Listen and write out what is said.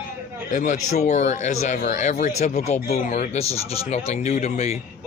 Immature as ever. Every typical boomer. This is just nothing new to me.